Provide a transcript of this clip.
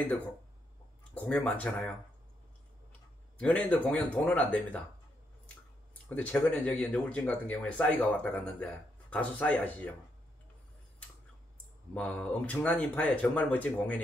연예인들 공연 많잖아요. 연예인들 공연 돈은 안 됩니다. 근데 최근에 저기 이제 울진 같은 경우에 싸이가 왔다 갔는데, 가수 싸이 아시죠? 뭐 엄청난 인파에 정말 멋진 공연이.